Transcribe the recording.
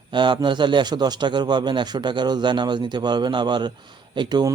আপনারা চাইলে 110 টাকারও পাবেন, 100 টাকারও জায়নামাজ নিতে পারবেন। আবার একটু।